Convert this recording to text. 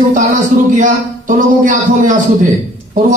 उतारना शुरू किया तो लोगों की आंखों में आंसू थे और वो।